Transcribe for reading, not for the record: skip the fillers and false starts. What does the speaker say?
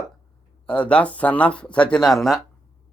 Das son of Satyanarayana.